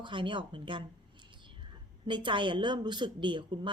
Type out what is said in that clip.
ใครไม่ออกเหมือนกัน ในใจอ่ะเริ่มรู้สึกดีกับคุณ